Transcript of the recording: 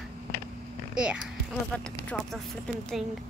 Yeah, I'm about to drop the flipping thing.